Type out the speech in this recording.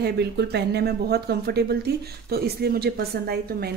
है, बिल्कुल पहनने में बहुत कंफर्टेबल थी, तो इसलिए मुझे पसंद आई। तो मैंने।